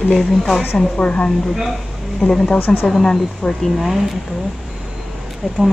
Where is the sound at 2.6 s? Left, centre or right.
Left.